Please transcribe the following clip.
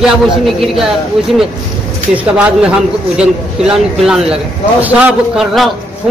गया, उसी में गिर गया, उसी में। तो इसके बाद में हम वजन पिलाने पिलाने लगे, सब कर रहा।